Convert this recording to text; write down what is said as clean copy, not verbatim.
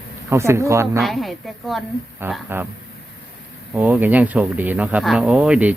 เขาซื้อก่อนเนาะ ขายให้แต่ก่อน ครับ ครับ โอ้ ก็ยังโชคดีเนาะครับเนาะ โอ้ย ดี